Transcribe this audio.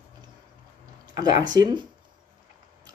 Agak asin.